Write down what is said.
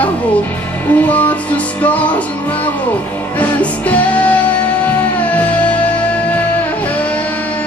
Watch the stars unravel and stay.